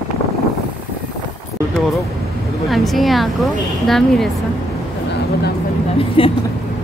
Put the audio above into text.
हामी चाहिँ यहाँ आएको, दामी रहेछ। अब दाम पनि दामी।